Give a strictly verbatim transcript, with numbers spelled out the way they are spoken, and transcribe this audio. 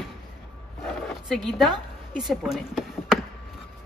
Se quita y se pone.